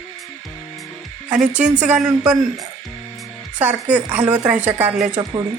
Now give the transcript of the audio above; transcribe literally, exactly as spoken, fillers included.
आणि चिंच घालून पण सारखे हलवत राहायच्या कारल्याच्या फोडी.